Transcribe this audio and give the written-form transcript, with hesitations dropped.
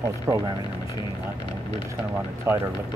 Well, it's programming the machine. We're just going to run it tighter, liquid.